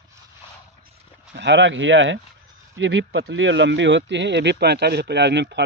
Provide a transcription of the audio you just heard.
हरा घिया है, ये भी पतली और लंबी होती है। ये भी 45 से 50 दिन फल।